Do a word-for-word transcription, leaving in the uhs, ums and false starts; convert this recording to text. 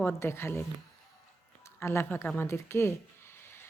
পথ দেখালেন। আল্লাহ পাক আমাদেরকে।